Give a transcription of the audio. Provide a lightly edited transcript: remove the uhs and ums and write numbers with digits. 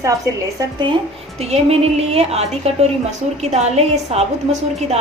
हिसाब से ले सकते हैं। तो ये मैंने ली है आधी कटोरी मसूर की दाल है, ये साबुत मसूर की दाल।